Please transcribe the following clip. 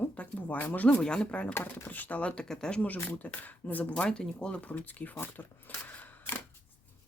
Так буває. Можливо, я неправильно карти прочитала, таке теж може бути. Не забувайте ніколи про людський фактор.